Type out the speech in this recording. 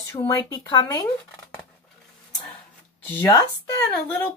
Who might be coming? Just then, a little